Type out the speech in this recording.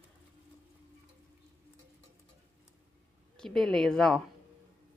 Que beleza, ó.